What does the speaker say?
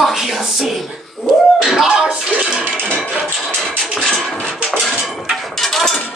Fuck you, scene.